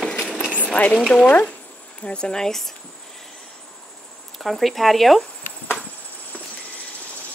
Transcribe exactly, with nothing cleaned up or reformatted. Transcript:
Sliding door. There's a nice concrete patio.